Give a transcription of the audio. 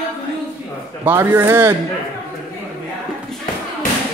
Bob your head.